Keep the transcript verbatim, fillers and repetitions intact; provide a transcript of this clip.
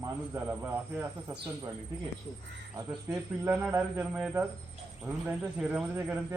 माणूस झाला, बरं, असे असं सस्तन प्राणी, ठीक आहे. आता ते पिल्लांना डायरेक्ट जन्म येतात, म्हणून त्यांच्या शरीरामध्ये जे ग्रंथी.